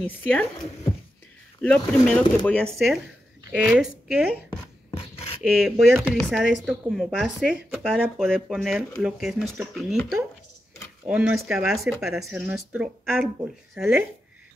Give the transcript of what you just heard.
Iniciar. Lo primero que voy a hacer es que voy a utilizar esto como base para poder poner lo que es nuestro pinito o nuestra base para hacer nuestro árbol, ¿sale?